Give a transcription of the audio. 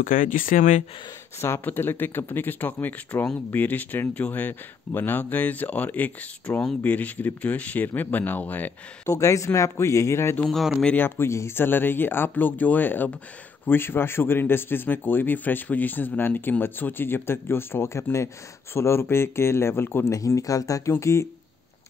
है, जिससे हमें साफ पता लगता है कंपनी के स्टॉक में एक strong bearish trend जो है बना गाइज और एक strong bearish grip जो है शेयर में बना हुआ है। तो गाइज मैं आपको यही राय दूंगा और मेरी आपको यही सलाह रहेगी, आप लोग जो है अब विश्वास शुगर इंडस्ट्रीज़ में कोई भी फ्रेश पोजीशंस बनाने की मत सोचिए जब तक जो स्टॉक है अपने 16 रुपये के लेवल को नहीं निकालता, क्योंकि।